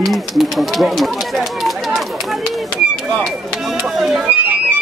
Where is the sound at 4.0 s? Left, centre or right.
Centre.